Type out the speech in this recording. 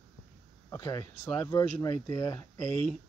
Okay, so that version right there, A,